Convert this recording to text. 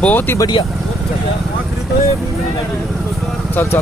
बहुत ही बढ़िया। चल चल।